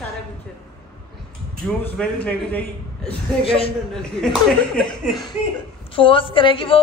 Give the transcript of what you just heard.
सारा कुछ। क्यों स्मेल लेके जाएगी? फोर्स करेगी वो।